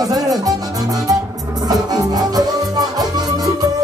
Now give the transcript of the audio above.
Hacer.